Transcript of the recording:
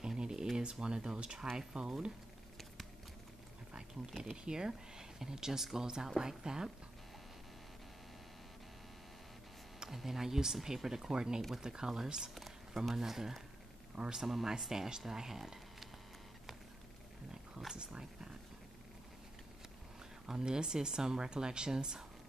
And it is one of those trifold, if I can get it here, and it just goes out like that. And then I use some paper to coordinate with the colors from another or some of my stash that I had. And that closes like that. On this is some Recollections.